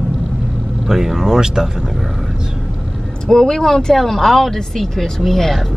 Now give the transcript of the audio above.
Put even more stuff in the garage. Well, we won't tell them all the secrets we have.